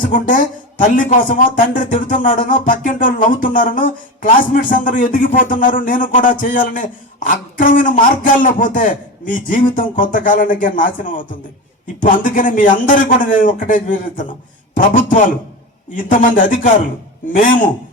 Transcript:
చేసుకుంటే తల్లి కోసమో, తండ్రి తిడుతున్నాడనో, పక్కింటి వాళ్ళు నవ్వుతున్నారనో, క్లాస్మేట్స్ అందరూ ఎదిగిపోతున్నారు నేను కూడా చేయాలని అక్రమైన మార్గాల్లో పోతే మీ జీవితం కొంతకాలానికే నాశనం అవుతుంది. ఇప్పుడు అందుకనే మీ అందరికీ కూడా నేను ఒక్కటే చెప్తున్నా, ప్రభుత్వాలు, ఇంతమంది అధికారులు, మేము.